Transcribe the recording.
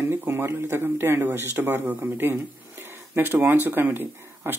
Kumar Lalitha committee and Vashishtha Bhargava committee. Next Wanchoo committee.